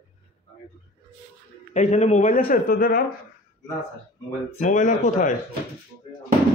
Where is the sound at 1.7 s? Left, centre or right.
Left.